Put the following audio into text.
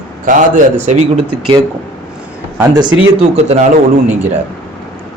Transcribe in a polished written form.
காது அது செவி கொடுத்து கேட்கும். அந்த சிறிய தூக்கத்தினால ஒழு நீங்கிறார்.